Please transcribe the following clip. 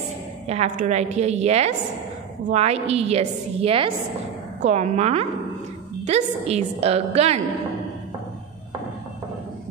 You have to write here yes, Y-E-S, yes, comma, this is a gun.